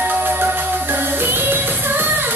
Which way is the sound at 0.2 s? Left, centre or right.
Right.